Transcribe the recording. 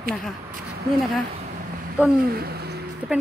นะคะ นี่นะคะ ต้น จะเป็น